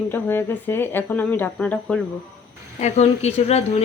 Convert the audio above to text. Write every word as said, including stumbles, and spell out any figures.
ডিমটা হয়ে গেছে, এখন আমি ঢাকনাটা খুলবো। এখন কিছুটা ধনে।